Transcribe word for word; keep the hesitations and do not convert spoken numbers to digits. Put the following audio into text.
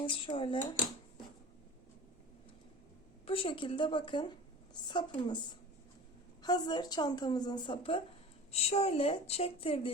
Şöyle bu şekilde bakın sapımız hazır, çantamızın sapı. Şöyle çektirdiğim.